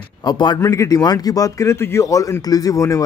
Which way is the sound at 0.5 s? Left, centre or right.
Left.